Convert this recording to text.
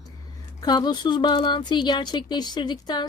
Kablosuz bağlantıyı gerçekleştirdikten